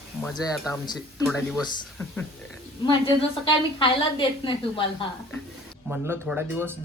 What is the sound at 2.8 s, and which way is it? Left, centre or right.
A woman's voice, centre.